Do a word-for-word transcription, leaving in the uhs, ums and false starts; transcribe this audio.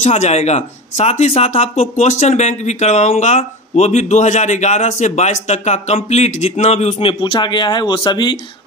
जाएगा। साथ ही साथ आपको क्वेश्चन बैंक भी करवाऊंगा, वो भी दो हज़ार ग्यारह से बाईस तक का कंप्लीट जितना भी उसमें पूछा गया है वो सभी।